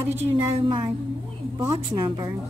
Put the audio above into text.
How did you know my box number?